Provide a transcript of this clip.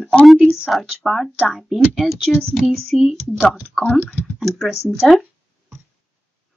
On the search bar, type in hsbc.com and press enter.